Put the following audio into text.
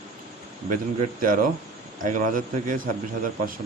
বেতন গ্রেড 13, 11,000 থেকে 26,500।